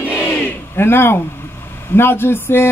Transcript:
And now, not just said.